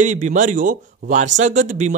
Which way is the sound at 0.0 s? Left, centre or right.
Right.